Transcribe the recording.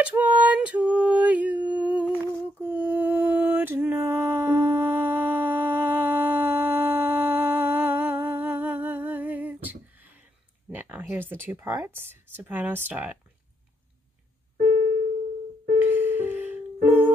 One to you, good night. Now, here's the two parts. Soprano start.